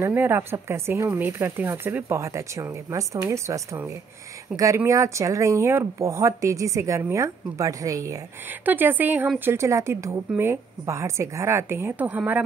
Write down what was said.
में और आप सब कैसे हैं? उम्मीद करती हूँ आप सभी बहुत अच्छे होंगे, मस्त होंगे, स्वस्थ होंगे। गर्मियाँ चल रही हैं और बहुत तेज़ी से गर्मियाँ बढ़ रही है। तो जैसे ही हम चिलचिलाती धूप में बाहर से घर आते हैं तो हमारा